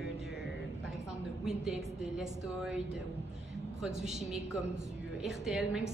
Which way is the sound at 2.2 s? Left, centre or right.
Centre.